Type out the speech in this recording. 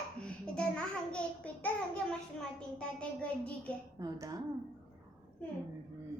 ಇದನ್ನ ಹಂಗೆ ಇಟ್ಬಿಟ್ಟು ಹಂಗೆ ಮಶ್ ಮಾಡ್ತೀನಿ ತಾತೆ ಗಜ್ಜಿಗೆ. ಹೌದಾ? ಹ್ಞೂ. ಹ್ಞೂ.